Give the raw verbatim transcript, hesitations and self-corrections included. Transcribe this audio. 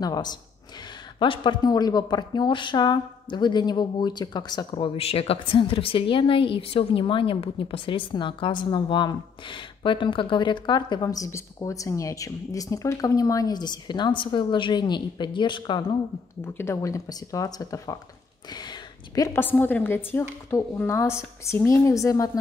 На вас. Ваш партнер либо партнерша, вы для него будете как сокровище, как центр вселенной, и все внимание будет непосредственно оказано вам. Поэтому, как говорят карты, вам здесь беспокоиться не о чем. Здесь не только внимание, здесь и финансовые вложения, и поддержка. Ну, будьте довольны по ситуации, это факт. Теперь посмотрим для тех, кто у нас в семейных взаимоотношениях.